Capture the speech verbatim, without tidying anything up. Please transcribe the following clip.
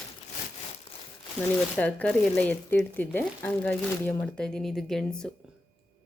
ನಾನಿವತ್ತು ತರಕಾರಿ ಎಲ್ಲ ಎತ್ತಿಡ್ತಿದ್ದೆ, ಹಂಗಾಗಿ ವಿಡಿಯೋ ಮಾಡ್ತಾಯಿದ್ದೀನಿ. ಇದು ಗೆಣಸು.